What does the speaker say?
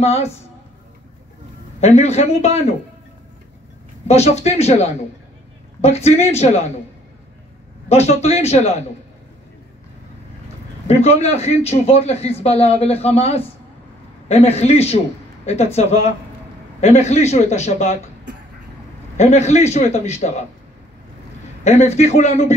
חמאס, הם נלחמו בנו, בשופטים שלנו, בקצינים שלנו, בשוטרים שלנו. במקום להכין תשובות לחיזבאללה ולחמאס, הם החלישו את הצבא, הם החלישו את השב"כ, הם החלישו את המשטרה. הם הבטיחו לנו.